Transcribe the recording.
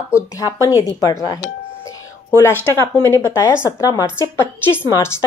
उद्यापन यदि पड़ रहा है, होलाष्टक आपको मैंने बताया 17 मार्च से 25 मार्च तक।